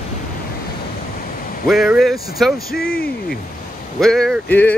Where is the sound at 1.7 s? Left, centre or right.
Centre.